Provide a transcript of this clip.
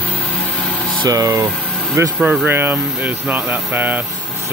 So this program is not that fast.